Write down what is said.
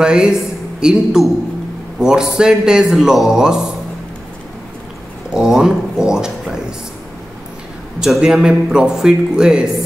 Price into percentage loss on cost price. ଯଦି ଆମେ ପ୍ରଫିଟ୍କୁ